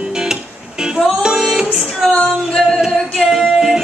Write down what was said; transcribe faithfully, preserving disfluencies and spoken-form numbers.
Growing stronger, getting.